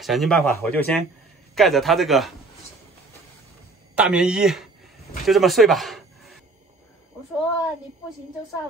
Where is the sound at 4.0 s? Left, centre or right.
Centre.